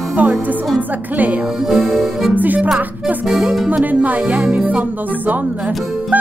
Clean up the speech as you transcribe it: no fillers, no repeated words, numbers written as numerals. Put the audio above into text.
Wollte es uns erklären. Sie sprach, das kriegt man in Miami von der Sonne.